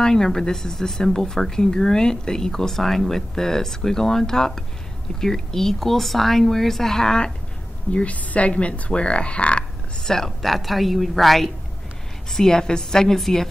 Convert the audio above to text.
Remember, this is the symbol for congruent, the equal sign with the squiggle on top. If your equal sign wears a hat, your segments wear a hat. So that's how you would write CF is segment CF.